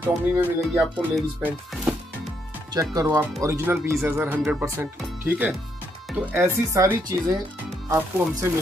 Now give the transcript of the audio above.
Tommy में मिलेगी आपको ladies pant, check करो आप, ओरिजिनल पीस है सर 100%, ठीक है। तो ऐसी सारी चीजें आपको हमसे।